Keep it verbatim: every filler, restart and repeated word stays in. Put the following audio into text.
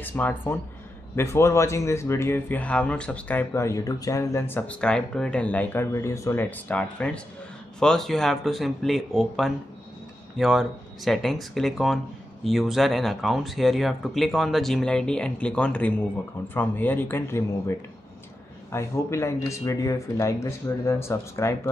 Smartphone. Before watching this video, if you have not subscribed to our YouTube channel, then subscribe to it and like our video. So let's start, friends. First, you have to simply open your settings, click on user and accounts. Here you have to click on the Gmail I D and click on remove account. From here you can remove it. I hope you like this video. If you like this video, then subscribe to